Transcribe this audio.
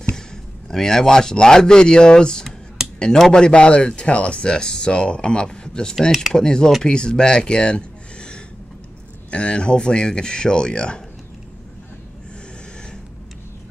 I mean, I watched a lot of videos and nobody bothered to tell us this. So I'm going to just finish putting these little pieces back in, and then hopefully we can show you.